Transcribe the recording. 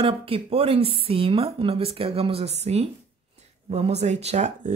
Aquí por encima, una vez que hagamos así, vamos a echar.